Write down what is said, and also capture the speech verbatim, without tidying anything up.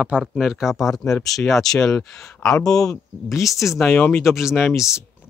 Partnerka, partner, przyjaciel, albo bliscy znajomi, dobrzy znajomi z